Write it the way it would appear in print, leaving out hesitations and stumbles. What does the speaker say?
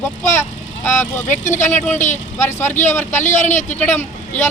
గొప్ప వ్యక్తిని కన్నటువంటి వారి స్వర్గీయ వారి తల్లి గారిని తిట్టడం ఇవాళ.